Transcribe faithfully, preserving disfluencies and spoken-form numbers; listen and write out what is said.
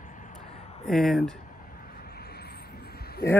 And it